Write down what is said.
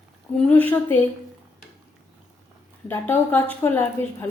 কুমড়োর সাথে ডাঁটা ও কাঁচকলা বেশ ভালো।